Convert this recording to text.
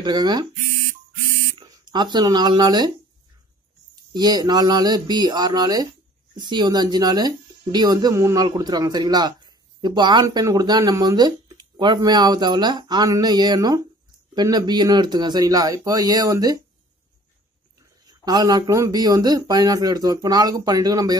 கேட்டிருக்காங்க. ஆப்ஷனில் 4 நாள், ஏ 4 நாள், பி 6 நாள், சி வந்து 5 நாள், டி வந்து 3 நாள் கொடுத்துருக்காங்க. சரிங்களா? இப்போ ஆண் பெண் கொடுத்தா நம்ம வந்து குழப்பமே ஆக தேவையில்ல. ஆண்னு ஏன்னும் பெண்ணு பின்னு எடுத்துங்க. சரிங்களா? இப்போ ஏ வந்து 4 நாட்களும் பி வந்து 12 நாட்கள் எடுத்தோம். இப்போ 4க்கும் 12க்கும் நம்ம.